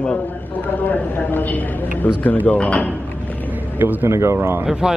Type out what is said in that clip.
It was going to go wrong. It was going to go wrong. They're probably